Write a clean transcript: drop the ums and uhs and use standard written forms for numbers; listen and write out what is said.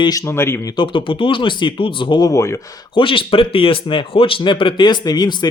На рівні. Тобто потужності тут з головою. Хочеш притисне, хоч не притисне, він все.